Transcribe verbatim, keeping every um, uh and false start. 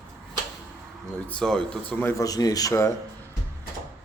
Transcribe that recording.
No i co? I to, co najważniejsze,